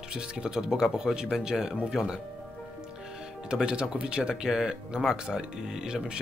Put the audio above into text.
Przede wszystkim to, co od Boga pochodzi, będzie mówione. I to będzie całkowicie takie na maksa i żebym się